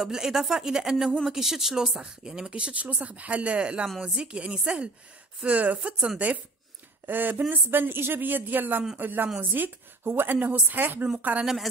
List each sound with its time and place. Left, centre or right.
0.0 s speech: centre
2.0 s a woman's voice: right
5.5 s speech: right
7.1 s a woman's voice: right